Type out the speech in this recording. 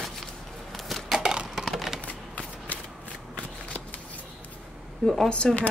You also